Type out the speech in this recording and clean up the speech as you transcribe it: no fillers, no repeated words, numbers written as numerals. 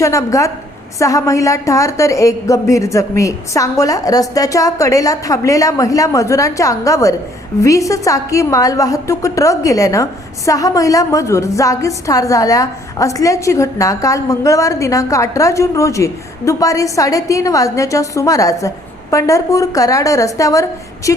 अपघात, सहा महिला ठार तर एक गंभीर जखमी. सांगोला रस्त्याच्या कडेला थांबलेल्या महिला मजुरांच्या अंगावर 20 चाकी मालवाहतूक ट्रक गेल्यानं सहा महिला मजूर जागीच ठार झाल्या असल्याची घटना काल मंगळवार दिनांक 18 जून रोजी दुपारी 3:30 वाजण्याच्या सुमारास पंढरपूर कराड रस्त्यावर.